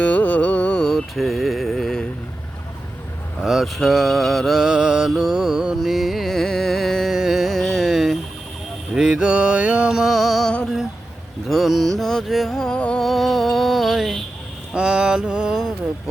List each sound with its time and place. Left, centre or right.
0.0 s carnatic music: left
0.8 s mantra: centre
3.4 s music: centre
4.5 s music: centre
7.1 s music: centre
9.0 s music: centre
10.1 s music: centre
12.7 s music: left
13.0 s music: centre
14.7 s mantra: centre